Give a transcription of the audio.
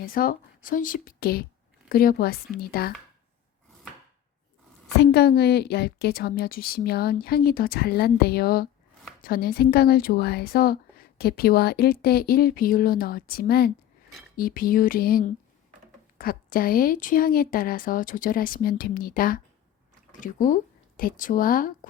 해서 손쉽게 끓여보았습니다. 생강을 얇게 저며주시면 향이 더 잘 난대요. 저는 생강을 좋아해서 계피와 1대1 비율로 넣었지만 이 비율은 각자의 취향에 따라서 조절하시면 됩니다. 그리고 대추와